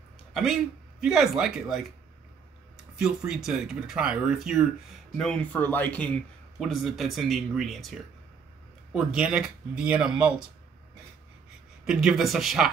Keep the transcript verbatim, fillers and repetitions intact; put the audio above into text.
I mean, if you guys like it, like, feel free to give it a try. Or if you're known for liking, what is it that's in the ingredients here? Organic Vienna malt, then give this a shot.